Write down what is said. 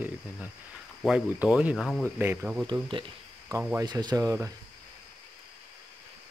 Chị này. Quay buổi tối thì nó không được đẹp đâu cô chú anh chị. Con quay sơ sơ thôi.